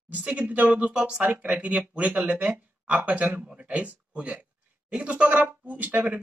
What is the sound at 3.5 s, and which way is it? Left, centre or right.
Speech, right.